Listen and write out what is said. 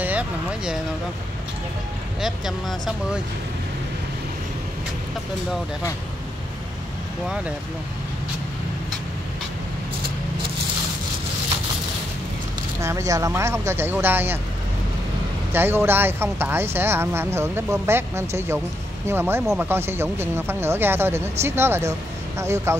F mà mới về rồi con. F160 tắp Indo đẹp không? Quá đẹp luôn. Nè bây giờ là máy không cho chạy go đai nha. Chạy go đai không tải sẽ ảnh hưởng đến bơm bét nên sử dụng. Nhưng mà mới mua mà con sử dụng chừng phân nửa ra thôi, đừng có siết nó là được. Yêu cầu.